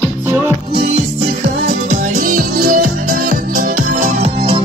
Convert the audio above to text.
Теплые стихотворения.